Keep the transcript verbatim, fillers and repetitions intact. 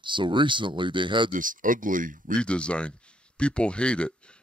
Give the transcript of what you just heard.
So recently they had this ugly redesign. People hate it.